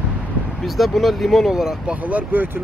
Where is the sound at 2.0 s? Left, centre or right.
Right.